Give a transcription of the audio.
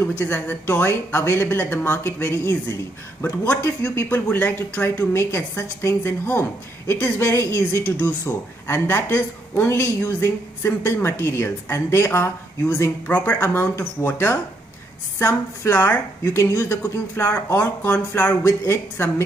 Which is as a toy available at the market very easily. But what if you people would like to try to make as such things in home? It is very easy to do so, and that is only using simple materials, and they are using proper amount of water, some flour, you can use the cooking flour or corn flour with it, some